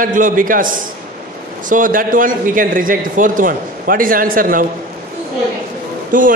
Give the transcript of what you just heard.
Glow because. So that one we can reject. Fourth one. What is answer now? 2.